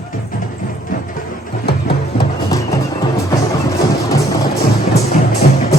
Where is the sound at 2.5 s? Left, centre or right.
Centre.